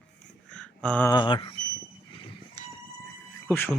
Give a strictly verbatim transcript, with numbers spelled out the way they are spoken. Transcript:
আর খুব সুন্দর।